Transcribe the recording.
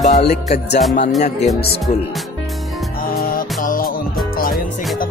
Balik ke zamannya Gemscool. Kalau untuk klien sih kita